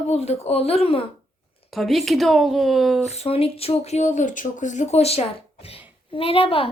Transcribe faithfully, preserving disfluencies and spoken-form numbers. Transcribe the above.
Bulduk, olur mu? Tabii ki de olur. Sonic çok iyi olur. Çok hızlı koşar. Merhaba.